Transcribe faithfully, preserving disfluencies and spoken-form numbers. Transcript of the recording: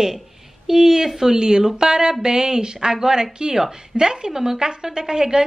Isso, Lilo, parabéns. Agora aqui, ó. Desce, mamãe, o Cascão tá carregando.